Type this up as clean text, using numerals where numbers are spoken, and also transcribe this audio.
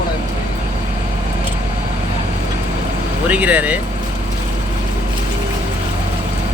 உரிக்கிறாரு.